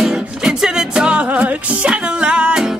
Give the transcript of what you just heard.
Into the dark, shine a light.